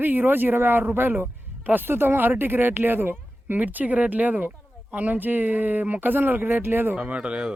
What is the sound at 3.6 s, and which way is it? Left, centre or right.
Speech, right.